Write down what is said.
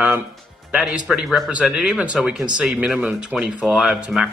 That is pretty representative, and so we can see minimum 25 to max.